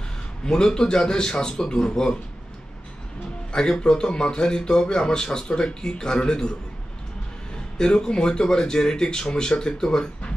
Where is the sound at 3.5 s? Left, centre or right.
Centre.